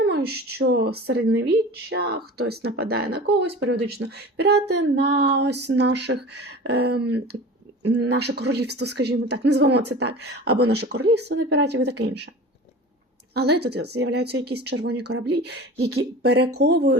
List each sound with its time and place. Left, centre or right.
0.0 s a woman's voice: right
13.3 s a woman's voice: right